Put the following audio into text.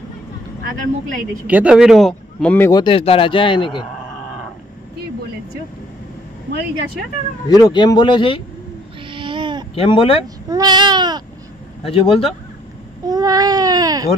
આગળ મોકલાઈ દઈશું. કે તો વીરો, મમ્મી ગોતે છે તારા જાય ને કે. કે બોલે છે? મળી જશે હો તારા. વીરો કેમ બોલે છે? કેમ બોલે? હજી બોલતો.